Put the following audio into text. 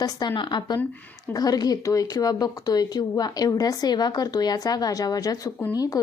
असताना आपण घर घेतोय किंवा बघतोय किंवा एवढ्या सेवा करतो याचा गाजावाजा चुकूनही करू.